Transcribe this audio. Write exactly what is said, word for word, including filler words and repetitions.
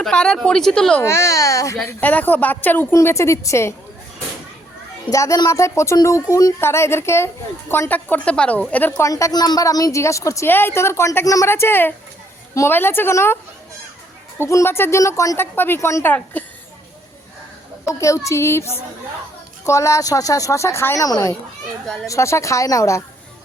পাড়ার পরিচিত লোক। এ দেখো, বাচ্চার উকুন বেচে দিচ্ছে। যাদের মাথায় প্রচণ্ড উকুন, তারা এদেরকে কন্ট্যাক্ট করতে পারো। এদের কন্ট্যাক্ট নাম্বার আমি জিজ্ঞাসা করছি। এই, তোদের কন্ট্যাক্ট নাম্বার আছে? মোবাইল আছে কোনো? উকুন বাচ্চার জন্য কন্ট্যাক্ট পাবি, কন্ট্যাক্ট। কেউ চিপস, কলা, শশা। শশা খায় না মনে হয়, শশা খায় না ওরা।